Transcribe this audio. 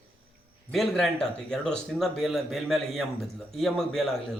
Bale grant ಆಯ್ತು. ಈಗ 2 ವರ್ಷದಿಂದ ಬೇಲ್ ಮೇಲೆ EM ಬಿದ್ಲು. EMಗೆ ಬೇಲ್ ಆಗಲಿಲ್ಲ.